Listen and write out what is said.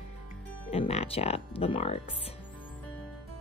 and match up the marks.